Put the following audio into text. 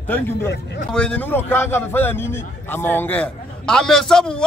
Thank you, Mr. Wenye Nuru Okanga amefanya nini? Ameongea. Amehesabu.